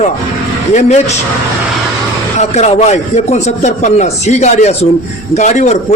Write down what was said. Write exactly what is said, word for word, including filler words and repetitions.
M H अकरा Y एकोणसत्तर पन्नास ही गाडी असून गाडीवर.